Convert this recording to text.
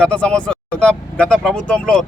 గత ప్రభుత్వంలో.